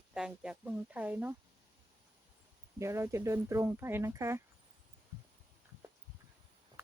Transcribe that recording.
ต่างจากเมืองไทยเนาะ เดี๋ยวเราจะเดินตรงไปนะคะ